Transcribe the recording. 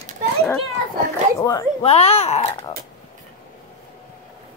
Wow.